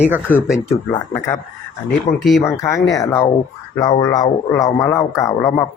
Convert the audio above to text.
นี่ก็คือเป็นจุดหลักนะครับ อันนี้บางทีบางครั้งเนี่ยเรามาเล่าเก่าเรามา